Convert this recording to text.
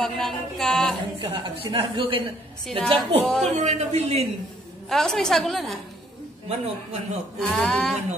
Nangka. Nangka. Ang sinago kay na. Sinagol. Nadyapo mo rin nabilin. Ah, usa may sagol na na? Manok, manok. Ah. Manok.